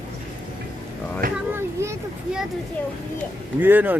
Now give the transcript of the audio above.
아이고. 한번 위에도 보여주세요. 위에. 위에는.